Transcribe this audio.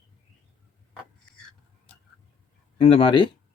இந்த மாதிரி.